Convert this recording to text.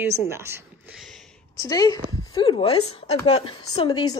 Using that. Today, food-wise, I've got some of these.